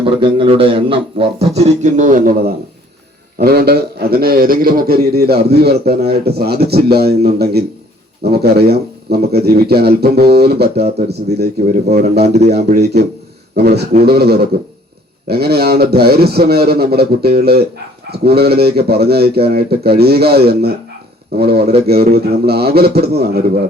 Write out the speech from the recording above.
മൃഗങ്ങളുടെ എണ്ണം വർദ്ധിച്ചിരിക്കുന്നു എന്നുള്ളതാണ്. അതുകൊണ്ട് അതിനെ ഏതെങ്കിലുമൊക്കെ രീതിയിൽ അറുതി വരുത്താനായിട്ട് സാധിച്ചില്ല എന്നുണ്ടെങ്കിൽ നമുക്കറിയാം, നമുക്ക് ജീവിക്കാൻ അല്പം പോലും പറ്റാത്തൊരു സ്ഥിതിയിലേക്ക് വരുമ്പോൾ 2-ാം തീയതി ആകുമ്പോഴേക്കും നമ്മുടെ സ്കൂളുകൾ തുറക്കും. എങ്ങനെയാണ് ധൈര്യസമേതം നമ്മുടെ കുട്ടികളെ സ്കൂളുകളിലേക്ക് പറഞ്ഞയക്കാനായിട്ട് കഴിയുക എന്ന് നമ്മൾ വളരെ ഗൗരവത്തിൽ നമ്മൾ ആകുലപ്പെടുത്തുന്നതാണ് ഒരുപാട്.